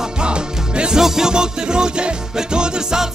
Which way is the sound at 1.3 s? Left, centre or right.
Right.